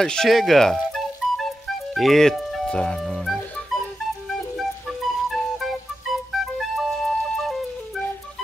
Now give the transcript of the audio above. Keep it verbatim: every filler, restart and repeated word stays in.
Chega! Eita, nós.